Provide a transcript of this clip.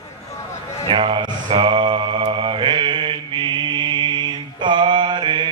Nyasaye nintare.